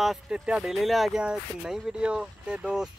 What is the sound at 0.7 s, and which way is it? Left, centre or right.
Speech, centre.